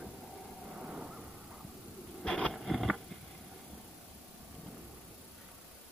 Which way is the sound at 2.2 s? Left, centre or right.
Centre.